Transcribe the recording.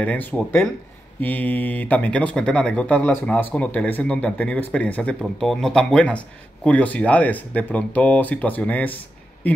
En su hotel y también que nos cuenten anécdotas relacionadas con hoteles en donde han tenido experiencias de pronto no tan buenas, curiosidades, de pronto situaciones.